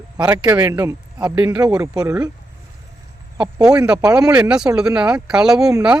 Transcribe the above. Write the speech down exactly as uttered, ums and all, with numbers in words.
மறக்க வேண்டும் அப்படின்ற ஒரு பொருள். அப்போது இந்த பழமொழி என்ன சொல்லுதுன்னா, களவும்னா.